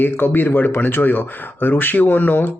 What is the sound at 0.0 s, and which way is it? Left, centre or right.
Speech, left.